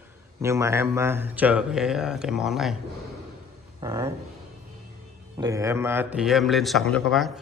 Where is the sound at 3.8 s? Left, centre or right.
Centre.